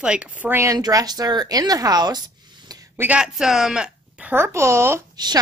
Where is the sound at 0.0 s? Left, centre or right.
Centre.